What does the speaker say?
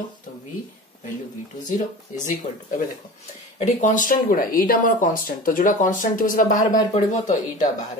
ତ V value V2 0 is equal to, ଏବେ ଦେଖ, ଏଠି କନଷ୍ଟାଣ୍ଟ ଗୁଡା, ଏଇଟା ଆମର କନଷ୍ଟାଣ୍ଟ, ତ ଯୋଉଟା କନଷ୍ଟାଣ୍ଟ ଥିବ ସେଟା ବାହାରେ ବାହାରି ପଡିବ, ତ ଏଇଟା ବାହାରେ।